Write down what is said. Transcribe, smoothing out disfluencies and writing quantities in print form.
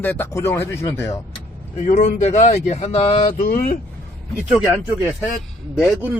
데 딱 고정을 해주시면 돼요. 요런 데가 이게 하나, 둘, 이쪽에 안쪽에 셋, 네 군데.